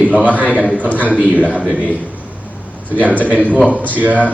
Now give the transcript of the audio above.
เราก็ให้กันค่อนข้างดีอยู่แล้วครับเดี๋ยวนี้ ส่วนใหญ่มันจะเป็นพวกเชื้อ